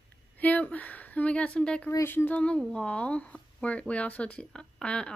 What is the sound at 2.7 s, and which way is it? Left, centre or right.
Speech, centre.